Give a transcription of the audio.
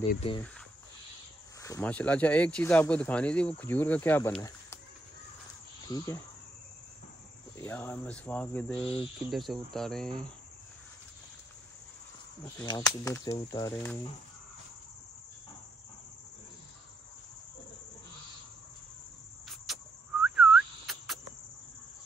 देते हैं। तो माशाल्लाह। अच्छा एक चीज़ आपको दिखानी थी, वो खजूर का क्या बना है, ठीक है यार। मसवाक इधर किधर से उतारें, मसवाक किधर से उतारें।